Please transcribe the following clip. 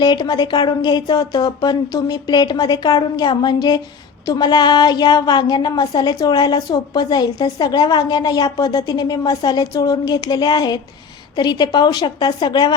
प्लेटमध्ये काढून घ्यायचं होतं, पण तुम्ही प्लेटमध्ये काढून घ्या, म्हणजे तुम्हाला या वांग्यांना मसाले चोळायला सोपं जाईल. तर सगळ्या वांग्यांना या पद्धतीने मी मसाले चोळून घेतलेले आहेत. तर इथे पाहू शकता सगळ्या.